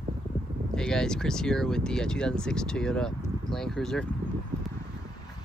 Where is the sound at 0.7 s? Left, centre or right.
Centre.